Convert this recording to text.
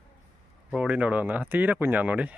റോഡിന്റെ അവിടെ വന്ന് തീരെ കുഞ്ഞാന്നോടി.